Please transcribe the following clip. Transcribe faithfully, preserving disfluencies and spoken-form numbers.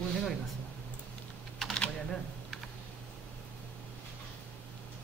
생각이 났어요. 뭐냐면.